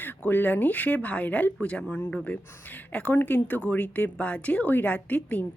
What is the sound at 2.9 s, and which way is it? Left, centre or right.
Speech, left.